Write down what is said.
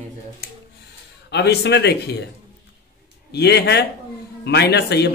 अब इसमें देखिए ये है माइनस है, ये।